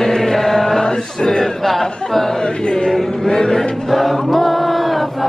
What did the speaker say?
Er også var for hjemme, venter mor og far.